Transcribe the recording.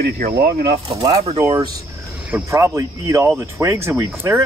Here long enough, the Labradors would probably eat all the twigs and we'd clear it.